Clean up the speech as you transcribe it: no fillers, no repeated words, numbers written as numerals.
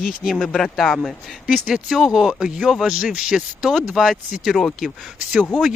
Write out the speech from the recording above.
Їхніми братами. Після цього Йова жив ще 120 років. Всього.